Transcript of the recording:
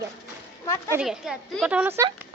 এদিকে কথা হলো।